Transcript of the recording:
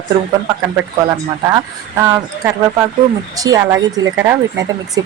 తురుముకొని పక్కన పెట్టుకోవాలన్నమాట. కరివేపాకు, మిర్చి, అలాగే జీలకర్ర వీటిని అయితే మిక్సీ.